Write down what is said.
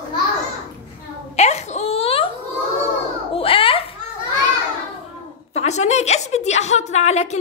اخ أو وأخ. فعشان هيك إيش بدي أحط على كلمة؟